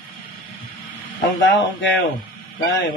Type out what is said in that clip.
Ông Táo ông kêu đây.